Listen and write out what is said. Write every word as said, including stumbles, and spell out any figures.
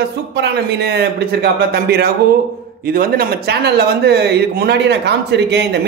சூப்பரான மீன் பிடிச்சிருக்காப்புல தம்பி ரகு. இது வந்து நம்ம சேனலில் வந்து இதுக்கு முன்னாடியே நான் காமிச்சிருக்கேன். இந்த.